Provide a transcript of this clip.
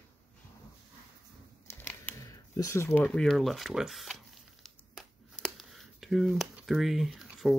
This is what we are left with. 2, 3, 4.